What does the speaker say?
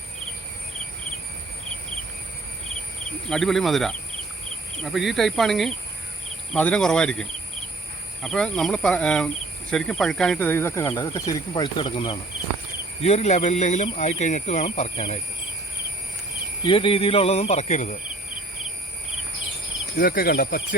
അടിപൊളി മധുര. അപ്പോൾ ഈ ടൈപ്പാണെങ്കിൽ മധുരം കുറവായിരിക്കും. അപ്പോൾ നമ്മൾ ശരിക്കും പഴുക്കാനായിട്ട് ഇതൊക്കെ കണ്ടോ, ഇതൊക്കെ ശരിക്കും പഴുത്ത് കിടക്കുന്നതാണ്. ഈ ഒരു ലെവലിലെങ്കിലും ആയി കഴിഞ്ഞിട്ട് വേണം പറിക്കാനായിട്ട്. ഈ ഒരു രീതിയിലുള്ളതൊന്നും പറിക്കരുത്. ഇതൊക്കെ കണ്ടോ, പച്ച.